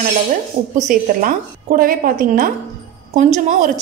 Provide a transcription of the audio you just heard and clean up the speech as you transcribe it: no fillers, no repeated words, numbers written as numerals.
அளவு உப்பு சேர்த்துடலாம். கூடவே பார்த்திங்கன்னா கொஞ்சமாக ஒரு